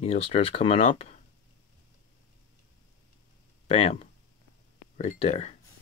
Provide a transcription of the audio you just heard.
Needle starts coming up. Bam. Right there.